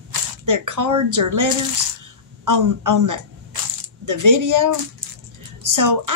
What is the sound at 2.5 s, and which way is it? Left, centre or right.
A woman's voice, right.